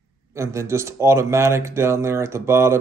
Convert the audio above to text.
And then just automatic down there at the bottom.